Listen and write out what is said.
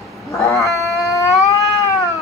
(no speech)